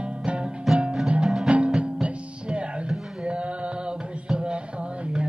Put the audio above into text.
السعد يا بشرى.